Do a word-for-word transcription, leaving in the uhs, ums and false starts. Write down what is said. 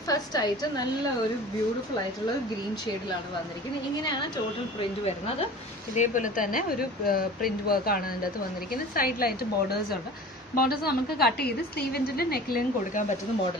First ആയിട്ട് നല്ല ഒരു ബ്യൂട്ടിഫുൾ ആയിട്ടുള്ള ഗ്രീൻ ഷെയ്ഡിലാണ് വന്നിരിക്കുന്നത്. ഇങ്ങനെയാണ് ടോട്ടൽ പ്രിന്റ് വരുന്നത്. ഇതേപോലെ തന്നെ ഒരു പ്രിന്റ് വർക്കാണ് അതിന്റെ അകത്ത് വന്നിരിക്കുന്നത്. സൈഡിലായിട്ട് ബോർഡേഴ്സ് ഉണ്ട്. ബോർഡേഴ്സ് നമുക്ക് കട്ട് ചെയ്ത് സ്ലീവിന്റെ നെക്കിലും കൊടുക്കാൻ പറ്റുന്ന മോഡൽ.